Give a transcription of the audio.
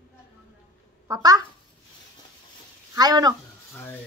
पापा, हाय म्हणो. हाय.